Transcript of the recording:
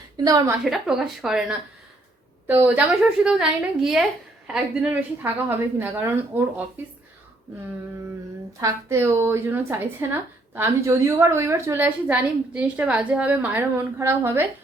কিন্তু আমার মা সেটা প্রকাশ করে না। তো জামাই ষষ্ঠীতেও জানি না গিয়ে একদিনের বেশি থাকা হবে কিনা, কারণ ওর অফিস থাকতে ও ওই জন্য চাইছে না। তো আমি যদিও বা রবিবার চলে আসি, জানি জিনিসটা বাজে হবে, মায়েরও মন খারাপ হবে।